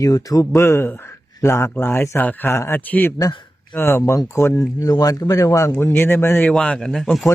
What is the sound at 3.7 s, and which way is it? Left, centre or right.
Speech, left.